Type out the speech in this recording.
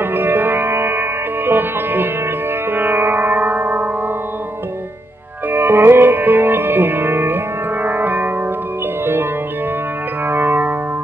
(no speech)